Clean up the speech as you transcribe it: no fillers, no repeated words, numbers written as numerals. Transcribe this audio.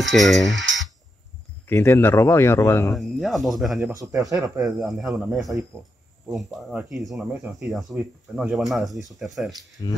Que intentan robar o ya han robado, ¿no? Ya dos veces han llevado su tercera, pues han dejado una mesa ahí aquí es una mesa, una silla, han subido, pero no han llevado nada, es su tercera.